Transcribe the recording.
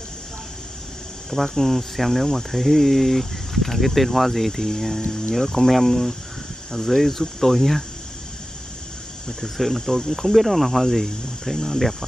Các bác xem nếu mà thấy cái tên hoa gì thì nhớ comment ở dưới giúp tôi nhé. Và thực sự là tôi cũng không biết nó là hoa gì, nhưng mà thấy nó đẹp.